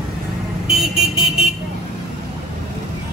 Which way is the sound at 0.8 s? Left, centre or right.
Centre.